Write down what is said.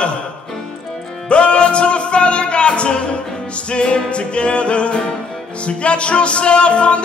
Birds of a feather got to stick together. So get yourself under.